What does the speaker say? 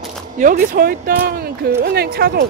여기 서 있던 그 은행 차도.